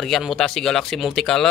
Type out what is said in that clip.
Varian mutasi galaksi multicolor.